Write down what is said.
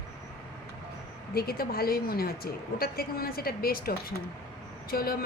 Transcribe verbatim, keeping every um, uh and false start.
দেখে তো ভালোই মনে হচ্ছে, ওটার থেকে মনে হচ্ছে এটা বেস্ট অপশান। চলো।